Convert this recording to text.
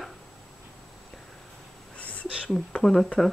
איזה שמפון אתה.